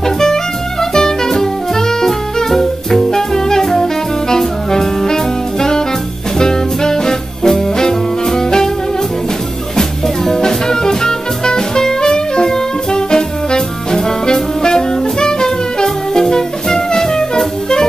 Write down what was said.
(no speech)